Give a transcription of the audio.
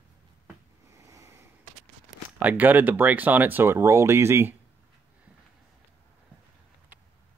I gutted the brakes on it so it rolled easy.